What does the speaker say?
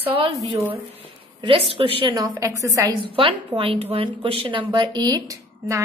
Solve your rest question of exercise 1.1, question number 8, 9.